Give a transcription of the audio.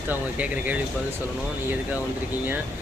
அவங்க கேட்குற கேள்விக்கு பதில் சொல்லணும். நீங்கள் எதுக்காக வந்திருக்கீங்க?